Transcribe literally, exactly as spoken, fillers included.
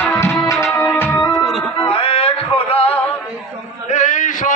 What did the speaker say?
হায় খোদা, এই।